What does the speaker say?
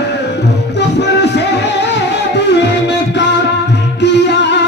कुफ्र से दीन का किया।